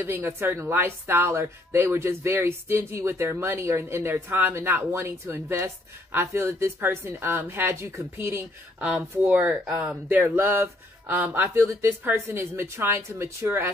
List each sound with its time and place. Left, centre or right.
0.0 s speech: right
11.4 s speech: right